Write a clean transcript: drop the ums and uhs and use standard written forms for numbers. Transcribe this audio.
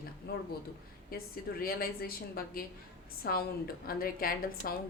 ನೋಡ್ಬೋದು. ಎಸ್, ಇದು ರಿಯಲೈಸೇಷನ್ ಬಗ್ಗೆ, ಸೌಂಡ್ ಅಂದರೆ ಕ್ಯಾಂಡಲ್ ಸೌಂಡ್.